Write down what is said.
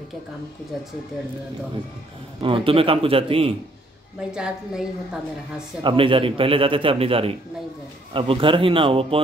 के काम को जाती 1,500 2,000 का। तुम्हें काम को जाती? मैं जात नहीं होता मेरे हाथ से। अब नहीं जा रही, पहले जाते थे, अब नहीं जा रही। नहीं जा रही। अब घर ही ना वो।